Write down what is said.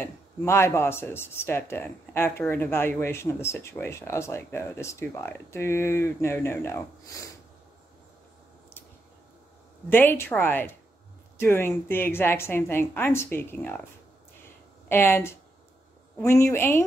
My bosses stepped in after an evaluation of the situation. I was like, no, this is too bad. Dude, no, no, no. They tried doing the exact same thing I'm speaking of. And when you aim